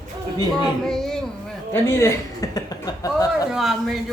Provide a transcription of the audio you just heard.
นี่ บ่ นี่ ไม่ยิ่งแม่ ก็นี่เลย โอ้ย ว่าไม่อย